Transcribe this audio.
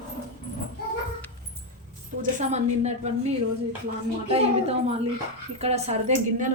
పూజ సామాన్ నిన్నటివన్నీ ఈరోజు ఇట్లా అనమాట. ఇవితో మళ్ళీ ఇక్కడ సర్దే గిన్నెలు.